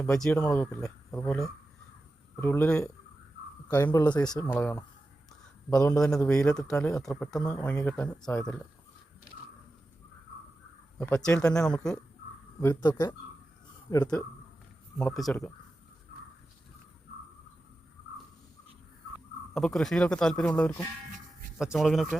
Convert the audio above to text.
ബജിയുടെ മുളകൊക്കെ ഇല്ലേ, അതുപോലെ ഒരു ഉള്ളിൽ കയമ്പുള്ള സൈസ് മുളകാണ്. അപ്പോൾ അതുകൊണ്ട് തന്നെ ഇത് വെയിലത്തിട്ടാൽ അത്ര പെട്ടെന്ന് ഉണങ്ങി കിട്ടാൻ സാധ്യതയില്ല. പച്ചയിൽ തന്നെ നമുക്ക് വിത്തൊക്കെ എടുത്ത് മുളപ്പിച്ചെടുക്കാം. അപ്പോൾ കൃഷിയിലൊക്കെ താല്പര്യമുള്ളവർക്കും പച്ചമുളകിനൊക്കെ.